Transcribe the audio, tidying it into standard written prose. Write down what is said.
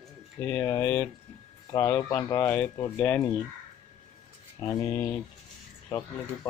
हे आहे काळं पांढरा आहे तो डॅनी आणि चॉकलेटी.